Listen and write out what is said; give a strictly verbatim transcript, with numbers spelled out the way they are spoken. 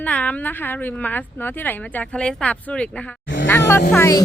น้ำนะคะริมัสเนาะที่ไหลมาจากทะเลสาบซูริกนะคะ นั่งรถไฟ